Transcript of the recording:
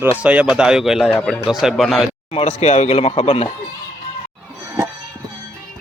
રસોઈયા બધા આવી ગયેલા છે. આપણે રસોઈ બનાવે માણસ કે આવી ગયેલા ખબર નહીં.